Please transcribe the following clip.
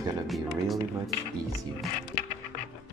Gonna be really much easier.